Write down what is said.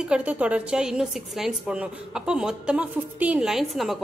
இதுக்கடுத்து தொடர்ச்சியாக இன்னும் 6 லைன்ஸ் போடணும். அப்போ மொத்தமாக 15 லைன்ஸ் நமக்கு.